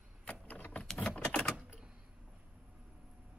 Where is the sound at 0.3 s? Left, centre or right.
Left.